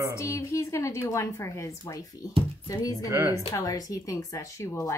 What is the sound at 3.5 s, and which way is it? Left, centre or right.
Speech, left.